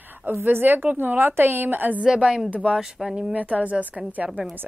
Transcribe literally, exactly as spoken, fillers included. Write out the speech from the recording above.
וזה יוגורט נורא טעים, אז זה בא עם דבש ואני מתה על זה, אז קניתי הרבה מזה.